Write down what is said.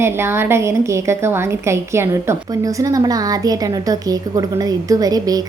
എല്ലാവരുടെ കയ്യിൽ നിന്നും കേക്കൊക്കെ വാങ്ങി കഴിക്കുകയാണ് കേട്ടോ. പൊന്നൂസിന് നമ്മൾ ആദ്യമായിട്ടാണ് കേട്ടോ കേക്ക് കൊടുക്കുന്നത്. ഇതുവരെ.